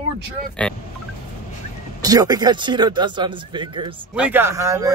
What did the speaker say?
And Yo, he got Cheeto dust on his fingers. We got Jaime.